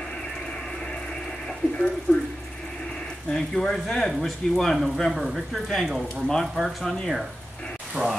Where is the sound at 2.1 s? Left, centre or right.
Left.